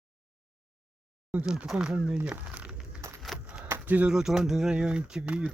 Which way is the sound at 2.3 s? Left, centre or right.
Right.